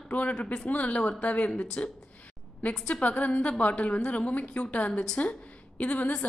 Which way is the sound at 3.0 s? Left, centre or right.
Left.